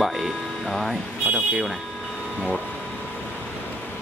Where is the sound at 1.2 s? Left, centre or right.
Right.